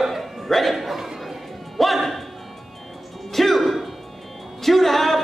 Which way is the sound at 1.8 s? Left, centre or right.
Centre.